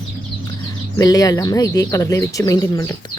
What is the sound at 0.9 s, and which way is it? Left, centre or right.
Speech, centre.